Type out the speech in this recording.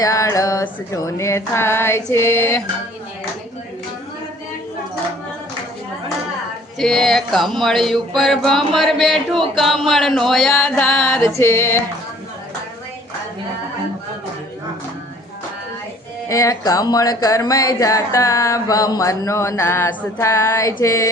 આળસ જોને થાય છે. જે કમળ ઉપર ભમર બેઠું, કમળનો આધાર છે. એ કમળ કરમાઈ જાતા ભમરનો નાશ થાય છે.